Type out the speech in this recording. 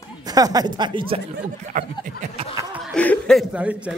Esta bicha loca. Esta bicha.